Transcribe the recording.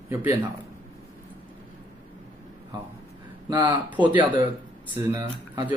又变好了。好，那破掉的纸呢，它就。